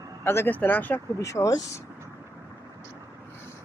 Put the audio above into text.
কাজাকিস্তানে আসা খুবই সহজ।